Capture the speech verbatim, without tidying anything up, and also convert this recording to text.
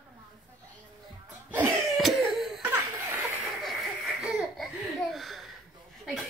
I